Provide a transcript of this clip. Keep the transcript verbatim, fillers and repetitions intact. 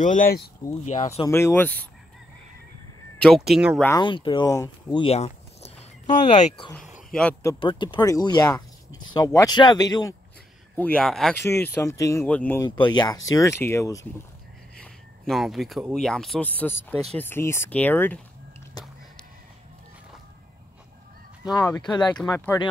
Realized, oh yeah, somebody was joking around, but oh yeah. Not like, yeah, the birthday party, oh yeah. So watch that video. Oh yeah, actually something was moving, but yeah, seriously, it was moving. No, because, oh yeah, I'm so suspiciously scared. No, because like my party.